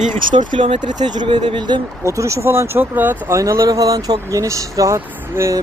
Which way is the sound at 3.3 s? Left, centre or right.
Right.